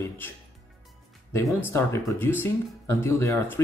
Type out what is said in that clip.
They won't start reproducing until they are 3